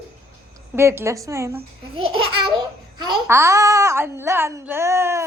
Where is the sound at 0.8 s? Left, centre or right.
Centre.